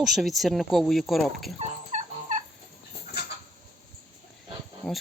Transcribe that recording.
Довша від сірникової коробки. Ось.